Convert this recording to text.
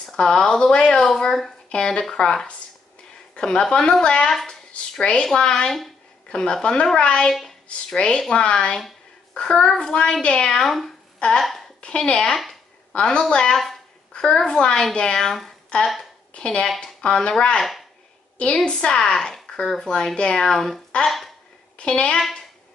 All the way over and across. Come up on the left, straight line. Come up on the right, straight line. Curved line down, up, connect. On the left, curved line down, up, connect on the right. Inside, curved line down, up, connect.